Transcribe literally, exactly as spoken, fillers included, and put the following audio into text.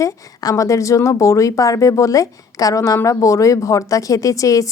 আমাদের জন্য বড়ই পারবে বলে, কারণ আমরা বড়ই ভর্তা খেতে চেয়েছি।